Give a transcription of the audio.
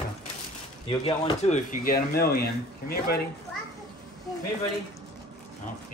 You'll get one too if you get a million. Come here, buddy. Come here, buddy. Oh.